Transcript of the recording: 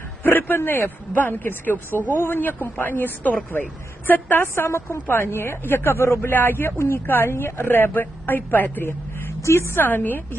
Припинив банківське обслуговування компанії Storkway. Це та сама компанія, яка виробляє унікальні реби Айпетрі. Ті самі,